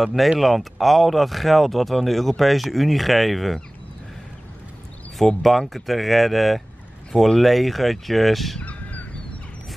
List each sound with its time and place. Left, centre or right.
0.0 s speech: centre
5.4 s speech: centre
8.6 s crow: left